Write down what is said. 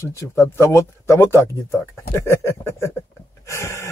Шучу, там вот так не так.